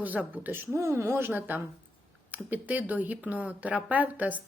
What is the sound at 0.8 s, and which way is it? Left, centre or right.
Speech, right.